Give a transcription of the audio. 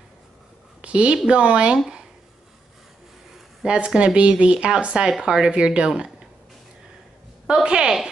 Keep going. That's going to be the outside part of your donut. Okay.